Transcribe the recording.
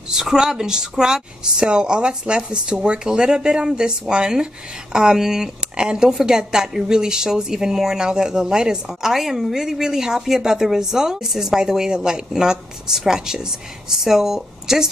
Scrub and scrub. So all that's left is to work a little bit on this one. And don't forget that it really shows even more now that the light is on. I am really, really happy about the result. This is, by the way, the light, not scratches. So just